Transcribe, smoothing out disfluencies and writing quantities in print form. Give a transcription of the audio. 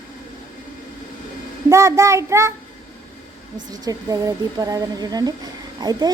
దా దా ఇట్రా. ఉసిరి చెట్టు దగ్గర దీపారాధన చూడండి. అయితే.